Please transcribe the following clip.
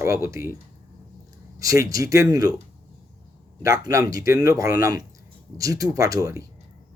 সভাপতি, সেই জিতেন্দ্র, ডাকনাম জিতেন্দ্র, ভালো নাম জিতু পাটোয়ারি।